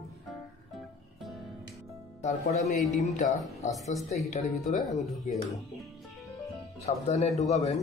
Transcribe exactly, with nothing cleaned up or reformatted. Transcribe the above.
তারপরে আমি এই ডিমটা আস্তে আস্তে হিটারের ভিতরে আমি ঢুকিয়ে দেবো। সাবধানে ঢুকাবেন।